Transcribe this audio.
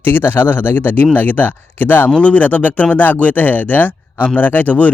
কিতা সাদা সাদা কিতা ডিম না কিতা কিতা মুলবিরা তো ব্যক্তির মধ্যে আগুয়েতে হ্যাঁ, আপনারা কাইতো বই।